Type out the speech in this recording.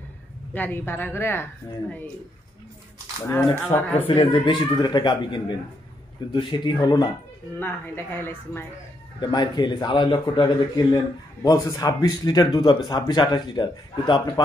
গাড়ি ভাড়া করে। মানে অনেক শখ করছিলেন যে বেশি দুধের একটা গাভী কিনবেন, কিন্তু সেটি হলো না। না, এটা খাই লাইছি মায়ের। এটা মায়ের খেয়ে লেছে। 2.5 লক্ষ টাকা দিয়ে কিনলেন, বলছে 26 লিটার দুধ হবে, 26-28 লিটার, কিন্তু আপনি।